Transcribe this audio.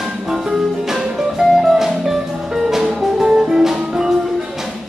(no speech)